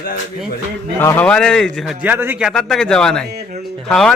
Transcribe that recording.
હા, હવારે જ્યાં પછી કહેતા જ હતા કે જવાના. હવારે.